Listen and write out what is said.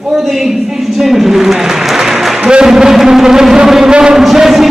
For the entertainment of the Ladies and gentlemen, the one, Jesse.